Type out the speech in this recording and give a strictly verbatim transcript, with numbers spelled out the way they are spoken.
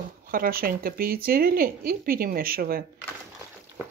Хорошенько перетерли и перемешиваем.